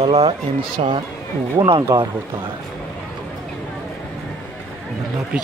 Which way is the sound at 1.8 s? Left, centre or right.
Right.